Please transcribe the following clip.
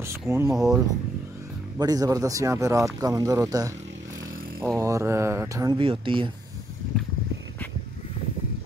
सुकून माहौल, बड़ी ज़बरदस्त यहाँ पे रात का मंज़र होता है और ठंड भी होती है।